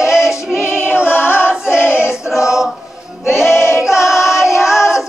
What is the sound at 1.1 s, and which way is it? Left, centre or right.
Choir, left.